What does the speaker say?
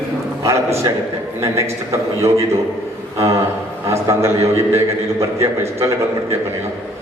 ಭಾಳ ಖುಷಿಯಾಗುತ್ತೆ. ಇನ್ನು ನೆಕ್ಸ್ಟ್ ತಮ್ಮ ಯೋಗಿದು ಆ ಸ್ಥಾನದಲ್ಲಿ ಯೋಗಿ ಬೇಗ ನೀನು ಬರ್ತೀಯಪ್ಪ, ಇಷ್ಟರಲ್ಲೇ ಬಂದ್ಬಿಡ್ತೀಯಪ್ಪ ನೀನು.